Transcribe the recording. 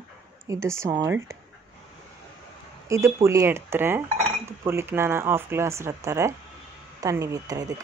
ಇದು ಸಾಲ್ಟ್, ಇದು ಪುಳಿ ಎಡ್ತಾರೆ. ಇದು ಪುಳಿಗೆ ನಾನು ಹಾಫ್ ಗ್ಲಾಸ್ ಇರ್ತಾರೆ ತಣ್ಣಿ ಬೀತ್ತಾರೆ ಇದಕ್ಕೆ.